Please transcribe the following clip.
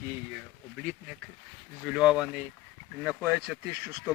Такий облітник ізольований. Він знаходиться 1100.